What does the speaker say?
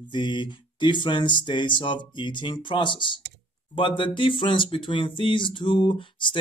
the different states of eating process. But the difference between these two